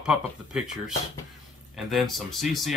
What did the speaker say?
Pop up the pictures, and then some CCI.